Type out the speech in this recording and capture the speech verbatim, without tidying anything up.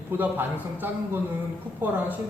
보다 반응성 작은 거는 copper랑 실.